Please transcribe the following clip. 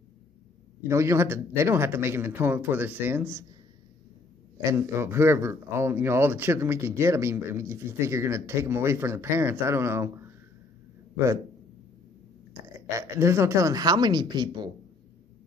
You know, you don't have to. They don't have to make an atonement for their sins. And whoever, all the children we can get. I mean, if you think you're going to take them away from their parents, I don't know. But there's no telling how many people.